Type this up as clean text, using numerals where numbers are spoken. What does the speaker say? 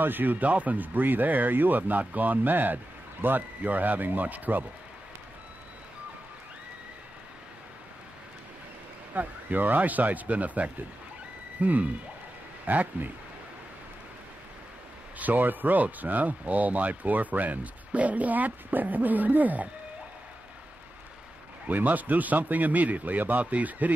You dolphins breathe air, you have not gone mad, but you're having much trouble. Your eyesight's been affected. Acne. Sore throats, huh? All my poor friends. We must do something immediately about these hideous.